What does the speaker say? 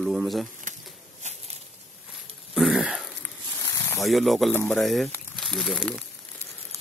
में से। भाइयों लोकल नंबर है ये देख लो।